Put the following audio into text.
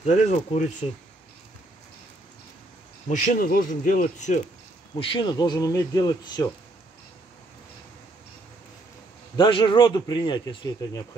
Зарезал курицу. Мужчина должен делать все. Мужчина должен уметь делать все. Даже роды принять, если это необходимо.